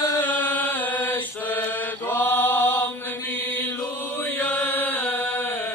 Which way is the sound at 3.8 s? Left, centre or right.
Centre.